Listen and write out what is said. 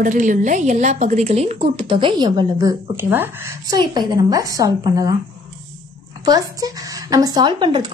தொடரில் உள்ள எல்லா பகுதிகளின் கூட்டுத்தொகை எவ்வளவு? ஓகேவா? ஸோ இப்போ இதை நம்ம சால்வ் பண்ணலாம். ஃபர்ஸ்ட் நம்ம சால்வ் பண்ணுறதுக்கு